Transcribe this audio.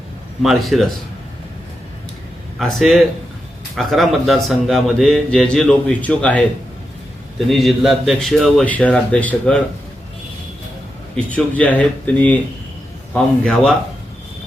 माळशिरस असे 11 मतदारसंघामध्ये जे जे लोक इच्छुक आहेत त्यांनी जिल्हाध्यक्ष व शहराध्यक्षकडे इच्छुक जे आहेत त्यांनी फॉर्म घ्यावा.